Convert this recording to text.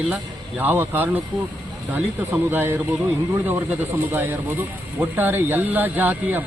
ಇಲ್ಲ. ಯಾವ ಕಾರಣಕ್ಕೂ ದಲಿತ ಸಮುದಾಯ ಇರ್ಬೋದು, ಹಿಂದುಳಿದ ವರ್ಗದ ಸಮುದಾಯ ಇರ್ಬೋದು, ಒಟ್ಟಾರೆ ಎಲ್ಲ ಜಾತಿಯ.